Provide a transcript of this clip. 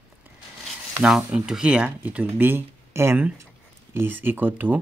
Now into here it will be m is equal to.